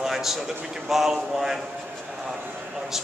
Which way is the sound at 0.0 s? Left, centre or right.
Centre.